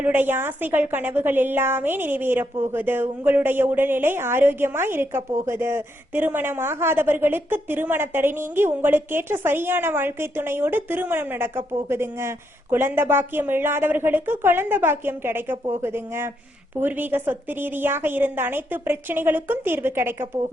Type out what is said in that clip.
உங்களுடைய ஆசைகள் கனவுகள் எல்லாமே நிறைவேற போகுது. உங்களுடைய உடல்நிலை ஆரோக்கியமா இருக்க போகுது. திருமணம் ஆகாதவர்களுக்கு திருமண தடை நீங்கி உங்களுக்கேற்ற சரியான வாழ்க்கை துணையோடு திருமணம் நடக்க போகுதுங்க. குழந்தை பாக்கியம் இல்லாதவர்களுக்கு குழந்தை பாக்கியம் கிடைக்க போகுதுங்க. பூர்வீக சொத்து ரீதியாக இருந்த அனைத்து பிரச்சனைகளுக்கும் தீர்வு கிடைக்க போகுது.